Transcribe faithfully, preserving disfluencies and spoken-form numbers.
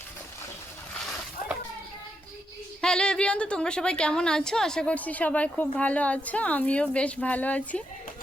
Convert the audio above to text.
Hello everyone, তো তোমরা সবাই কেমন আছো? আশা করছি সবাই খুব ভালো আছো। আমিও বেশ ভালো আছি।